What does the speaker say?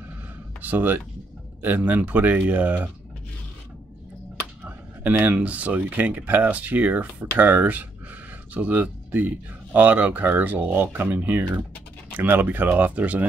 So that, and then put a an end so you can't get past here for cars, so that the auto cars will all come in here, and that'll be cut off. There's an